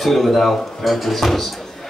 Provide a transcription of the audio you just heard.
Tuna Medal, Perkins.